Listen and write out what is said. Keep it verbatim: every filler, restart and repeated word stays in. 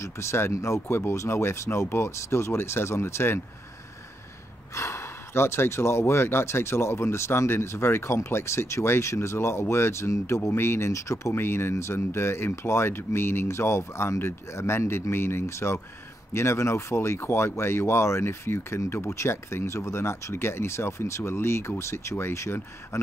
percent, no quibbles, no ifs, no buts, does what it says on the tin. That takes a lot of work, that takes a lot of understanding. It's a very complex situation. There's a lot of words and double meanings, triple meanings, and uh, implied meanings of, and uh, amended meanings. So you never know fully quite where you are, and if you can double check things other than actually getting yourself into a legal situation. And